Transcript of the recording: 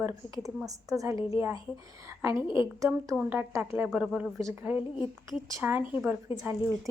बर्फी किती मस्त झालेली आहे आणि एकदम तोंडात टाकल्याबरोबर विरघळेल इतकी छान ही बर्फी झाली होती.